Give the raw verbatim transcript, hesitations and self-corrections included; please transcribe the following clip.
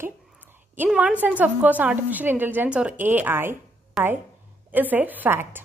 Okay. In one sense, of course, artificial intelligence or A I, I is a fact.